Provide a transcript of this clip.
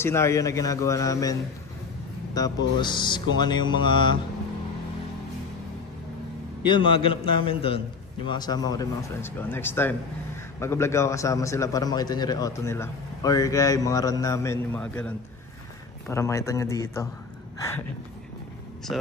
Scenario na ginagawa namin. Tapos kung ano yung mga ganap namin doon. Yung mga kasama ko rin, mga friends ko. Next time, mag-vlog ako kasama sila para makita niyo rin auto nila. Or kaya yung mga run namin, yung mga ganun. Para makita niyo dito. So,